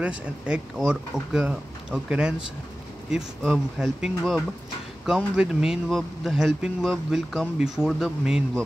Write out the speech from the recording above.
An act or occurrence. If a helping verb come with main verb, the helping verb will come before the main verb.